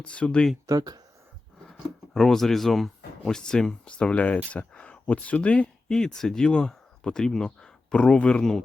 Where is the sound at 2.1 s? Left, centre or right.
Centre; by 6.0 s left.